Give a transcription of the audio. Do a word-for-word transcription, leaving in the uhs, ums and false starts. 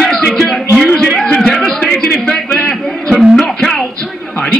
Jessica using it to devastating effect there to knock out Heidi.